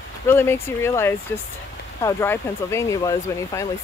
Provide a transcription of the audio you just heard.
Really makes you realize just how dry Pennsylvania was when you finally